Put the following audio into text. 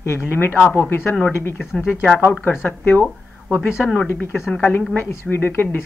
Age limit आप official notification से checkout कर सकते हो। ऑफिशियल नोटिफिकेशन का लिंक मैं इस वीडियो के।